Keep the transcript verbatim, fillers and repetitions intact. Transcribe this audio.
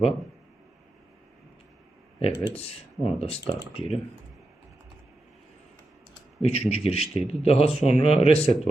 Evet. Ona da start diyelim. Üçüncü girişteydi. Daha sonra reset.